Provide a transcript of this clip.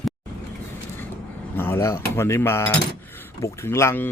เอาแล้ว วันนี้มา บุกถึงรัง